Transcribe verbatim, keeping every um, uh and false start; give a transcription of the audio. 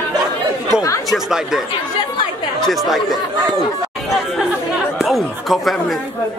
Boom, just like that. Just like that. Just like that. Boom. Boom. Co-family.